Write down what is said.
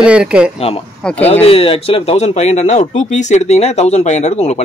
இருக்கு. ஆமா, அதாவது ஆக்சுவலா 1500னா ஒரு 2 பீஸ் எடுத்தீங்கன்னா 1500 உங்களுக்கு.